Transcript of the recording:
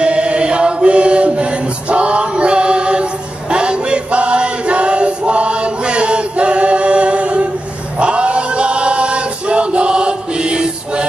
They are women's comrades, and we fight as one with them. Our lives shall not be swept.